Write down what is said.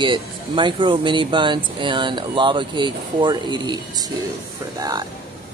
Get micro mini buns and lava cake, $4.82 for that.